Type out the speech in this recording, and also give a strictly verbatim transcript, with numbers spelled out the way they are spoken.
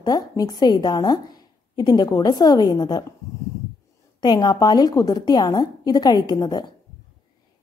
Mix ചെയ്താണ് ഇതിന്റെ കൂടെ സെർവ് ചെയ്യുന്നത്. തേങ്ങാപ്പാലിൽ കുതിർത്തിയാണ് ഇത് കഴിക്കുന്നത്.